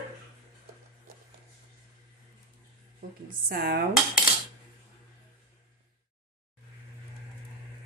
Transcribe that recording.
Um pouquinho de sal.